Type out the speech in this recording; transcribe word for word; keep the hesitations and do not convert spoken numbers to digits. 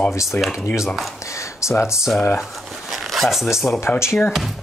Obviously I can use them. So that's, uh, that's this little pouch here.